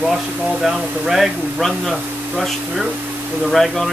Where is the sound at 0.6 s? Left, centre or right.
Centre.